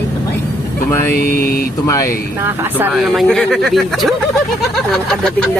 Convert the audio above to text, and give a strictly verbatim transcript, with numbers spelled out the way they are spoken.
To my, to my. Tumay. Nakakaasar naman yan, i-video. Ang kadating.